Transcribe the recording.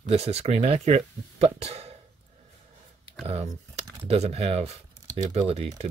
This is screen accurate, but it doesn't have the ability to